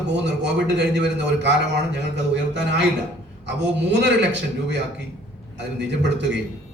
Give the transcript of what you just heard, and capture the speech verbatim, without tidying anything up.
പോകുന്ന കോവിഡ് കഴിഞ്ഞ് വരുന്ന ഒരു കാലമാണ്, ഞങ്ങൾക്കത് ഉയർത്താനായില്ല. അപ്പോൾ മൂന്നര ലക്ഷം രൂപയാക്കി അതിന് നിജപ്പെടുത്തുകയും.